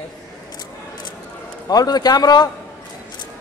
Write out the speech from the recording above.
All to the camera.